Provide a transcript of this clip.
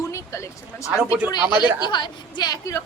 Unique collection, মানে আরো প্রচুর শান্তিপুরে এলে কি হয় যে একই রকম।